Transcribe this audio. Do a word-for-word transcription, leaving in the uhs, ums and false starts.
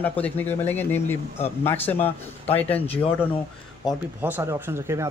आपको देखने के लिए मिलेंगे, नेमली मैक्सिमा, टाइटन, जियोर्डानो और भी बहुत सारे ऑप्शन रखे हुए हैं।